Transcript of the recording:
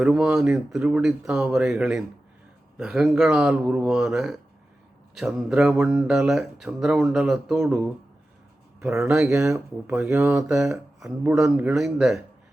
பெருமானின் திருவடித்தாமரைகளின் நகங்களால் உருவான சந்திரமண்டலத்தோடு பிரணய உபயாத அன்புடன் இணைந்த.